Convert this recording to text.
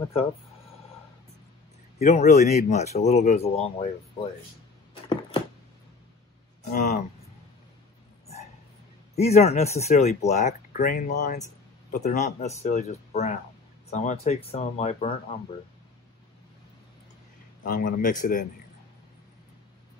The cup. You don't really need much. A little goes a long way with glaze. These aren't necessarily black grain lines, but they're not necessarily just brown. So I'm going to take some of my burnt umber and I'm going to mix it in here.